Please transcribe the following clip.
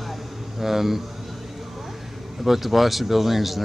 About the Boston buildings and